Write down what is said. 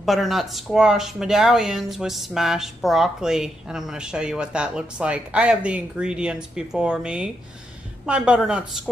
Butternut squash medallions with smashed broccoli, and I'm going to show you what that looks like. I have the ingredients before me. My butternut squash.